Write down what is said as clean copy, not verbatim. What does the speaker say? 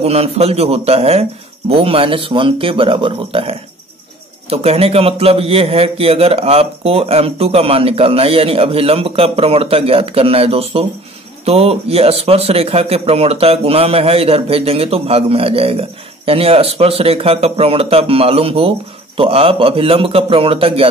गुणनफल जो होता है वो -1 के बराबर होता है। तो कहने का मतलब ये है कि अगर आपको m2 का मान निकालना है, यानी अभिलंब का प्रवणता ज्ञात करना है दोस्तों, तो ये स्पर्श रेखा के प्रवणता गुणा में है, इधर भेज देंगे तो भाग में आ जाएगा। यानी स्पर्श रेखा का प्रवणता मालूम हो तो आप अभिलंब का प्रवणता ज्ञात।